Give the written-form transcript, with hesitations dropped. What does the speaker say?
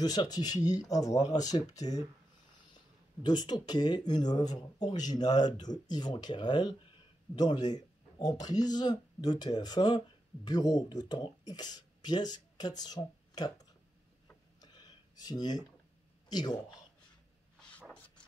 Je certifie avoir accepté de stocker une œuvre originale de Yvan Queyrel dans les emprises de TF1, bureau de temps X, pièce 404. Signé Igor.